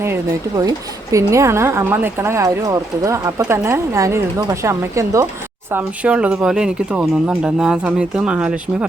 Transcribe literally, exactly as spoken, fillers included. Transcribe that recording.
എഴുന്നേറ്റ് പോയി. പിന്നെയാണ് അമ്മ നിൽക്കണ കാര്യം ഓർത്തത്. അപ്പോൾ തന്നെ ഞാനിരുന്നു. പക്ഷെ അമ്മയ്ക്കെന്തോ സംശയമുള്ളതുപോലെ എനിക്ക് തോന്നുന്നുണ്ടെന്ന് ആ സമയത്ത് മഹാലക്ഷ്മി.